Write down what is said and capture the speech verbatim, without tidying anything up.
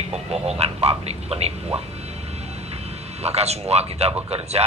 Pembohongan publik, penipuan. Maka semua kita bekerja.